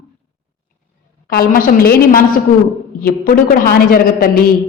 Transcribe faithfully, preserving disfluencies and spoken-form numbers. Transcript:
కల్మషం లేని మనసుకు ఎప్పుడూ కూడా హాని జరగదు తల్లి.